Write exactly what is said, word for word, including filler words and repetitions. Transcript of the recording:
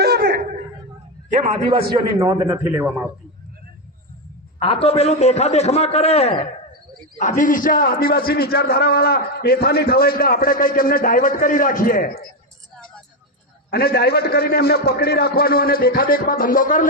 કેમ આદિવાસીઓની નોંધ નથી લેવામાં આવતી? આ તો પેલું દેખાદેખમાં કરે. આદિવિચાર આદિવાસી વિચારધારા વાળા એથાની થવે એટલે આપણે કંઈક એમને ડાયવર્ટ કરી રાખીએ અને ડાયવર્ટ કરીને એમને પકડી રાખવાનું અને દેખાદેખમાં ધંધો કરી.